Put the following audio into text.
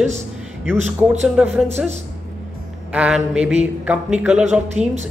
Use quotes and references, and maybe company colors or themes.